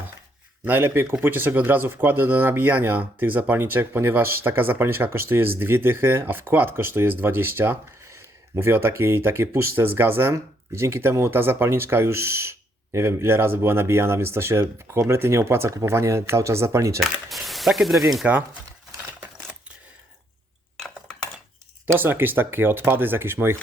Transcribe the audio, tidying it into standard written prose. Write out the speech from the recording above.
Najlepiej kupujcie sobie od razu wkłady do nabijania tych zapalniczek, ponieważ taka zapalniczka kosztuje z 2 dychy, a wkład kosztuje z 20. Mówię o takiej puszce z gazem i dzięki temu ta zapalniczka już nie wiem ile razy była nabijana, więc to się kompletnie nie opłaca kupowanie cały czas zapalniczek. Takie drewienka to są jakieś takie odpady z jakichś moich